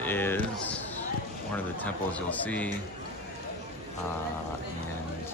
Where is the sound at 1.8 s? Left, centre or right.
Centre.